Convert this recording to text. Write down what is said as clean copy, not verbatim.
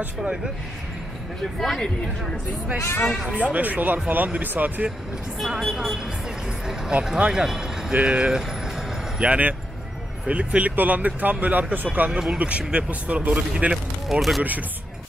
Kaç paraydı? 35 dolar. 35 dolar falandı bir saati. 2 saat 68. Aynen. Yani fellik fellik dolandık, tam böyle arka sokağında bulduk. Şimdi Apple Store'a doğru bir gidelim. Orada görüşürüz.